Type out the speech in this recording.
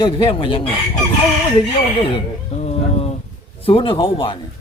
จ้าสิแพงมาหยังล่ะเอาเขามาสิเดียวมันก็ เออ ศูนย์ให้เขาบาดนี่